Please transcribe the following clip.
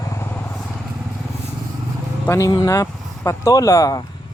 Tanim na patola.